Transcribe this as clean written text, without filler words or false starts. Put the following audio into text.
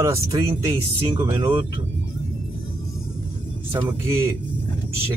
Horas 35 minutos. Estamos aqui.